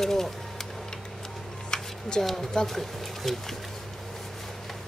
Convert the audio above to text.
ロー。じゃあバック。はい。